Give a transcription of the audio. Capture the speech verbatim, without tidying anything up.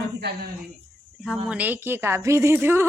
હમોને એક એક આપી દીધું.